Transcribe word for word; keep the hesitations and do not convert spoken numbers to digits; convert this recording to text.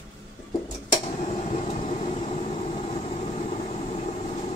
(no speech)